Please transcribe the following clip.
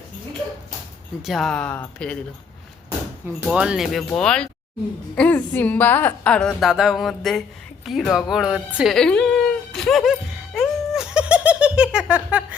যা ফেলে দিল। বল নেবে বল। সিম্বা আর ওর দাদার মধ্যে কি রগড় হচ্ছে।